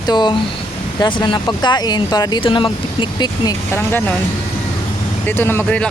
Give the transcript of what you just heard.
Dala sila ng pagkain para dito na mag-picnic-picnic, parang ganon. Dito na mag-relax.